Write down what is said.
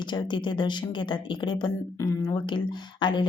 तिथे दर्शन घेतात. इकडे पण वकील आलेले.